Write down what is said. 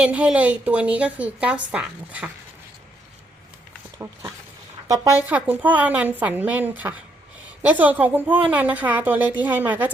น้นให้เลยตัวนี้ก็คือ 93 ค่ะ ขอโทษค่ะ ต่อไปค่ะคุณพ่ออนันต์ฝันแม่นค่ะ ในส่วนของคุณพ่ออนันต์นะคะ ตัวเลขที่ให้มาก็